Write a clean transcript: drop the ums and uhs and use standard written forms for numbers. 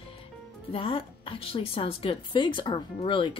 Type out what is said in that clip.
That actually sounds good. Figs are really